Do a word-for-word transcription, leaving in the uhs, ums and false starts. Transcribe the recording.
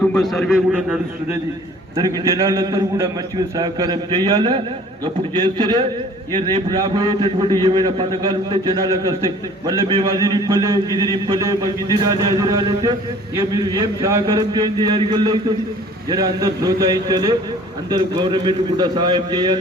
కుటుంబ సర్వే కూడా నడుస్తున్నది. దానికి జనాలందరూ కూడా మంచిగా సహకారం చేయాలి. అప్పుడు చేస్తేనే ఏ రేపు రాబోయేటటువంటి ఏమైనా పథకాలు ఉంటే జనాలకు వస్తాయి. మళ్ళీ మేము అది నింపలే, ఇది నింపలే, మాకు ఇది రాలే, అది రాలే అంటే ఇక మీరు ఏం సహకారం చేయండి అరిగల్లు అవుతుంది. జర అందరు ప్రోత్సహించాలి, అందరూ గవర్నమెంట్ కూడా సహాయం చేయాలి.